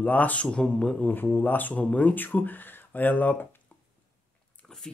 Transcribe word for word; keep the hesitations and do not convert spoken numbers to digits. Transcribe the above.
Laço, rom- um laço romântico, ela.